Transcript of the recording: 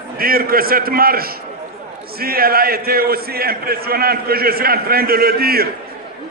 Dire que cette marche, si elle a été aussi impressionnante que je suis en train de le dire,